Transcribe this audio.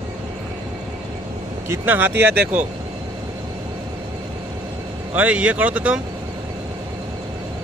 कितना हाथी है देखो। अरे ये करो तो तुम।